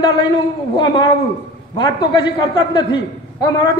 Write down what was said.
લઈને ઊભો આવું વાત તો કશી કરતા જ નથી. હવે મારા.